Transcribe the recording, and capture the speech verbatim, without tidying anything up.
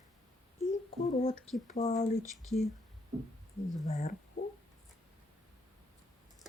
І короткі палички зверху.